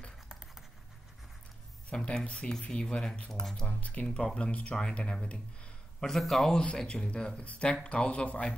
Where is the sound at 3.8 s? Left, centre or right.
Left.